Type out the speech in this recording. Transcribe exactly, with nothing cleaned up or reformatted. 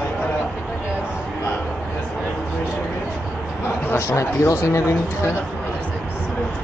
Kannst du nicht Büros reinwinken.